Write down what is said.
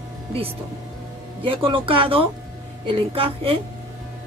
Listo. Ya he colocado el encaje.